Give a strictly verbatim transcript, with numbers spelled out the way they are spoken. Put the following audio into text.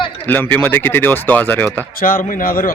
लंपीमध्ये किती दिवस तो आजारी होता? चार महिने आजारी होता.